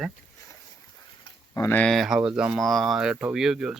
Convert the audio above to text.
અને હવજામાં હેઠો વયો ગયો.